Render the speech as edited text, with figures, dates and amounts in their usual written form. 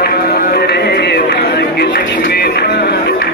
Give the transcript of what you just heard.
रे भाग्यलक्ष्मी.